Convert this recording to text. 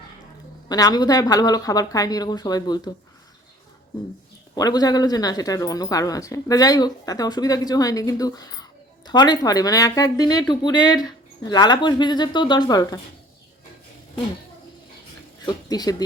মানে আমি বোধহয় ভালো ভালো খাবার খাইনি এরকম সবাই বলতো। পরে বোঝা গেল যে না, সেটার অন্য কারণ আছে। তা যাই হোক, তাতে অসুবিধা কিছু হয়নি। কিন্তু থরে থরে মানে এক একদিনে টুপুরের লালাপোষ ভিজে যেত 10-12টা। সত্যি সে।